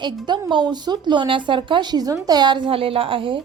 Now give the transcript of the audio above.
एकदम मऊसूत लोण्यासारखा शिजून तयार झालेला आहे.